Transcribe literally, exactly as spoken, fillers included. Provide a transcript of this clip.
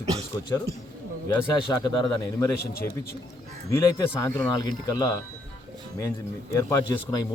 తీసుకొచ్చారు. వ్యవసాయ శాఖ ద్వారా దాన్ని ఎన్యుమరేషన్ చేపించి, వీలైతే సాయంత్రం నాలుగింటికల్లా మేము ఏర్పాటు చేసుకున్న ఈ.